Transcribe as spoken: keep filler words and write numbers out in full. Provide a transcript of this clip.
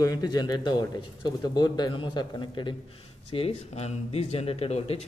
Going to generate the voltage. So the both dynamos are connected in series, and this generated voltage.